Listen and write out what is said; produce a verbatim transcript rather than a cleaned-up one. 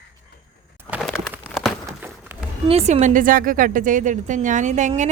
ഇനി സിമൻറ്റ് ചാക്ക് കട്ട് ചെയ്തെടുത്ത് ഞാനിതെങ്ങനെ